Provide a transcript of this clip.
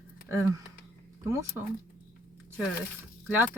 Тому що через кляте.